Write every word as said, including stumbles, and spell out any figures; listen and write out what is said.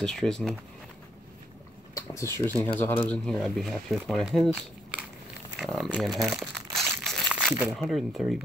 Zastryzny. Zastryzny has autos in here. I'd be happy with one of his. Um, Ian Happ. Keep it a hundred thirty.